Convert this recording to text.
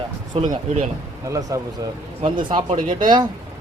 சொல்லுங்கள் வீடியோவில். நல்லா சாப்பிடு சார். வந்து சாப்பாடு கேட்டு.